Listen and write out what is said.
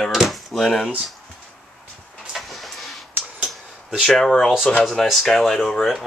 Linens. The shower also has a nice skylight over it.